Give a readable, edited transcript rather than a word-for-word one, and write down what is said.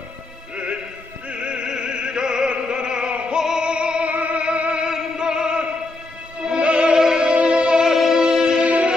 Den fliegenden Hunde.